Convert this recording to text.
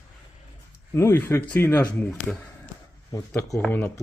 Ну і фрикційна ж муфта. От такого вона.